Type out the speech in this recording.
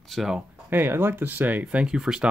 So, hey, I'd like to say thank you for stopping.